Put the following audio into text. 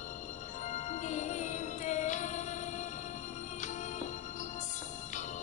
Give thanks.